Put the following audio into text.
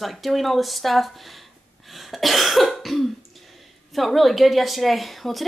Like doing all this stuff. Felt really good yesterday. Well, today.